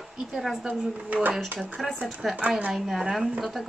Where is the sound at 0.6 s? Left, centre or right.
Right.